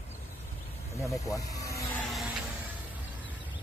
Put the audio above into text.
อันเนี้ยไม่กวน